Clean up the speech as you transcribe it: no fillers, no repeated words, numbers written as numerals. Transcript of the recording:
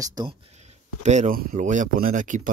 Esto, pero lo voy a poner aquí para